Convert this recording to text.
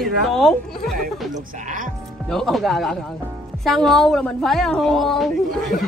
Tốt. Cái này lột xả. Đúng, ok rồi. San hô là mình phải hô hô.